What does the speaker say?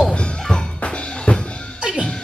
哎呀！